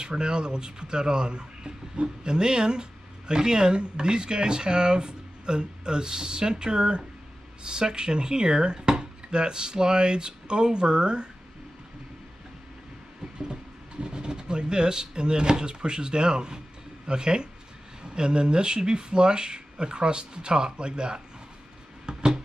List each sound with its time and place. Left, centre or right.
0.0 s speech: right
13.4 s speech: right
22.0 s a sound: right